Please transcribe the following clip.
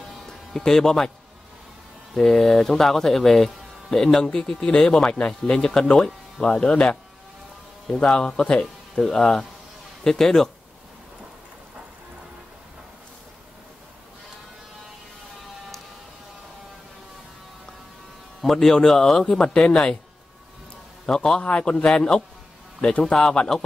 Cái cây bo mạch thì chúng ta có thể về để nâng cái đế bo mạch này lên cho cân đối và cho nó đẹp. Chúng ta có thể tự thiết kế được. Một điều nữa, ở cái mặt trên này nó có hai con ren ốc để chúng ta vặn ốc.